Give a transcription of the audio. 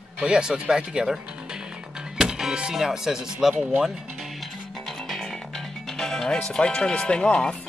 But yeah, so it's back together. You can see now it says it's level 1. All right, so if I turn this thing off,